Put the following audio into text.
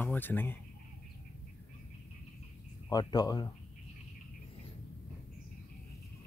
Apa jenenge? Kodhok.